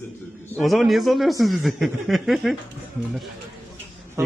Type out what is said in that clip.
O zaman niye zorluyorsunuz bizi?